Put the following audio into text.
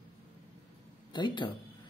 তাই তো?